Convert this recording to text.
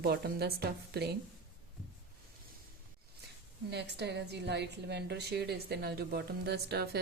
Bottom the stuff plain. Next ہیگا G light livender's shade, اس دے نال جو bottom the stuff ہے۔